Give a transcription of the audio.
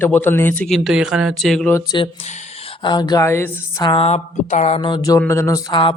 বোতল নিয়েছি, কিন্তু এখানে হচ্ছে এগুলো হচ্ছে গায়ে সাপ তাড়ানোর জন্য, যেন সাপ।